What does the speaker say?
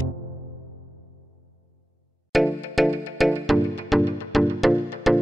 (no speech)